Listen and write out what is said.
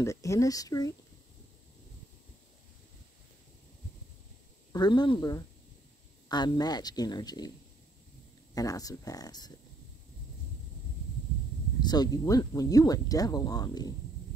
The industry, remember, I match energy and I surpass it. So when you went devil on me,